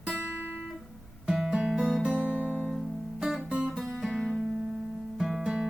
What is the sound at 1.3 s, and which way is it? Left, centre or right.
Guitar, centre.